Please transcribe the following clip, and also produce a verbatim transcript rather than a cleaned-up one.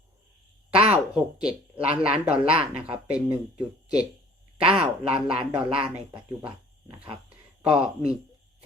เก้าหกเจ็ด ล้านล้านดอลลาร์นะครับ เป็น หนึ่งจุดเจ็ดเก้า ล้านล้านดอลลาร์ในปัจจุบันนะครับ ก็มี